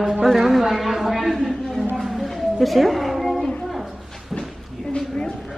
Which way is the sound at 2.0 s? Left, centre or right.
Centre.